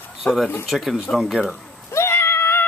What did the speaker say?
So that the chickens don't get her.